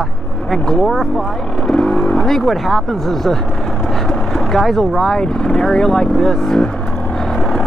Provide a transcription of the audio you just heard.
And glorified. I think what happens is the guys will ride an area like this.